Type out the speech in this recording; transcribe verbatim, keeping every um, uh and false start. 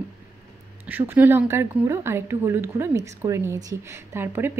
শুকনো লঙ্কার গুঁড়ো আর একটু হলুদ গুঁড়ো মিক্স করে নিয়েছি। তারপরে।